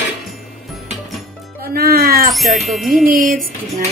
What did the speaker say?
Ito na, after 2 minutes, tingnan.